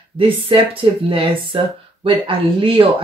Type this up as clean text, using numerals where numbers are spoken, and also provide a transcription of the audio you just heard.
Deceptiveness with a Leo.